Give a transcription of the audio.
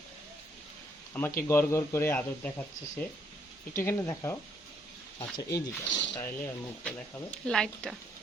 আমাকে গড় গড় করে আদর দেখাচ্ছে সে। একটু এখানে দেখাও। আচ্ছা, এইদিকে, তাহলে আর মুখটা দেখাবে। লাইটটা।